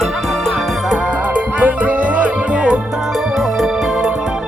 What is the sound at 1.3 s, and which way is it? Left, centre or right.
Music, right.